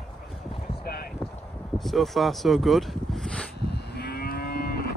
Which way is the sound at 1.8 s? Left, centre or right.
Centre.